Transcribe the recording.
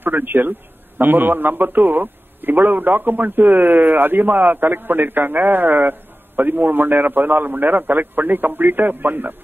Confidential, number 1. Number 2, இவ்வளவு documents அதிகமா collect பண்ணிருக்காங்க. 13 மணி நேரம் 14 மணி நேரம் கலெக்ட் பண்ணி கம்ப்ளீட்டா பண்ண.